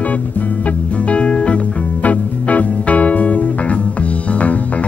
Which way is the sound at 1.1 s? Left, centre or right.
Left.